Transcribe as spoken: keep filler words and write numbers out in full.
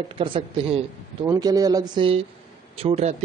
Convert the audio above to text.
कर सकते हैं, तो उनके लिए अलग से छूट रहती।